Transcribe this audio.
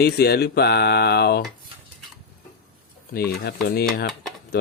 นี่เสียหรือเปล่า นี่ครับตัวนี้ครับตัว